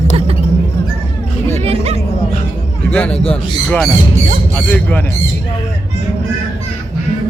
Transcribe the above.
Iguana, iguana. Iguana. അത് iguana.